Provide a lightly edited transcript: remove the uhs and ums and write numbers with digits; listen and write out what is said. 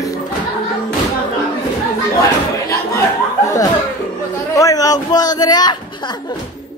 Oy, magbo na diri ah.